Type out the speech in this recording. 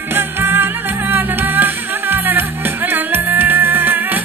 ลาลาลาลาลาลาลาลาลาลา